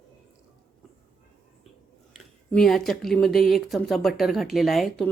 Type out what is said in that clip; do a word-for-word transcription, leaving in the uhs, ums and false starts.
मी या चकलीमध्ये एक चमचा बटर घातलेला आहे. तुम्ही.